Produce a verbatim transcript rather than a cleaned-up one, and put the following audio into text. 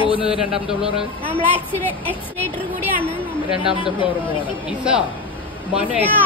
പോകുന്നത് രണ്ടാമത്തെ ഫ്ലോർ. നമ്മൾ ആക്സിലേറ്റർ കൂടിയാണ് നമ്മൾ രണ്ടാമത്തെ ഫ്ലോർ പോകണം. ഇസ മനു.